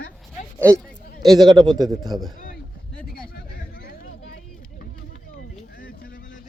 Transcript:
এই এই জায়গাটা পুঁতে দিতে হবে।